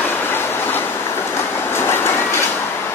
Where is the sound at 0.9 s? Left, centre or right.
Left.